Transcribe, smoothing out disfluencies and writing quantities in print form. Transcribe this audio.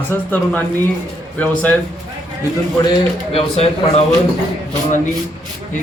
असंच तरुणांनी व्यवसायात इथून पुढे व्यवसायात पडावं तरुणांनी. हे.